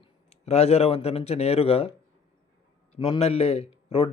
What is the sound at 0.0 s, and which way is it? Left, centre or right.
Speech, left.